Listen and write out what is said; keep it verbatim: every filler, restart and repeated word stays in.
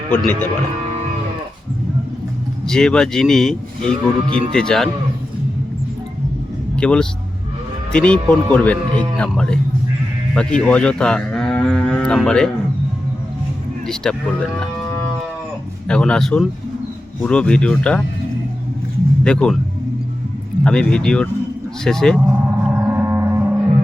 করে নিতে পারেন। যে বা যিনি এই গরু কিনতে চান, কেবল তিনিই ফোন করবেন এই নাম্বারে, বাকি অযথা নাম্বারে ডিস্টার্ব করবেন না। এখন আসুন, পুরো ভিডিওটা দেখুন। আমি ভিডিওর শেষে।